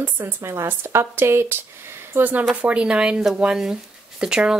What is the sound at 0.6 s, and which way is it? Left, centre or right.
Speech, right.